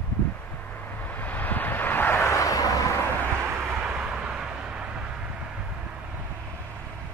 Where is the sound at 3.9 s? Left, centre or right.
Centre.